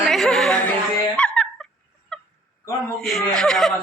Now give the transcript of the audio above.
લાગે છે. કોણ મૂકી દે આમાં?